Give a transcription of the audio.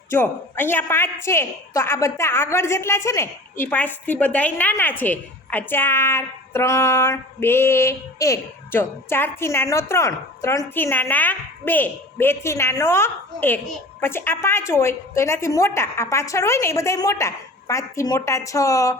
જો અહીંયા 5 છે તો આ બધા આગળ જેટલા છે ને એ 5થી બધાય નાના છે. આ 4, 3, 2, 1. જો 4થી નાનો 3, 3થી નાના 2, 2થી નાનો 1. પછી આ 5 હોય તો એનાથી મોટા, આ પાછળ હોય ને એ બધાય મોટા. 5થી મોટા 6.